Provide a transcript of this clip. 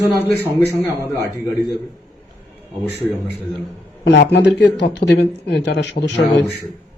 আসলে সঙ্গে সঙ্গে আমাদের IT গাড়ি যাবে, অবশ্যই আমরা সেটা জানাবো। মানে আপনাদেরকে তথ্য দেবেন যারা সদস্য রয়েছে? হ্যাঁ, অবশ্যই।